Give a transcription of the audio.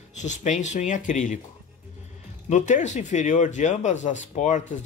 suspenso em acrílico. No terço inferior de ambas as portas.